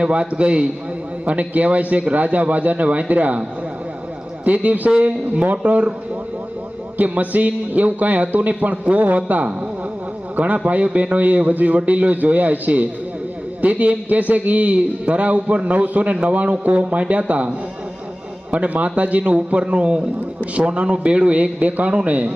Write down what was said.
વાત ગઈ અને કહેવાય છે કે રાજા વાજાને વાંદરા. તે દિવસે મોટર કે મશીન એવું કાંઈ હતું નહીં, પણ કોહ હતા. ઘણા ભાઈઓ બહેનોએ વડીલોએ જોયા છે. તેથી એમ કહેશે કે એ ધરા ઉપર 999 કોહ માંડ્યા હતા અને માતાજીનું ઉપરનું સોનાનું બેડું એક દેખાણું ને.